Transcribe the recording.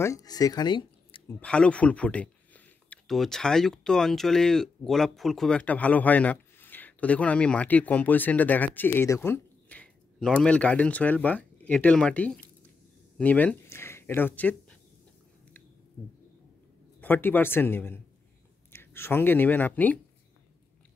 হয় সেখানেই ভালো ফুল ফোটে। তো ছায়াযুক্ত অঞ্চলে গোলাপ ফুল খুব একটা ভালো হয় না। তো দেখুন, আমি মাটির কম্পোজিশনটা দেখাচ্ছি। এই দেখুন, normal garden soil বা এঁটেল মাটি নেবেন, এটা হচ্ছে 40% নেবেন। সঙ্গে নেবেন আপনি।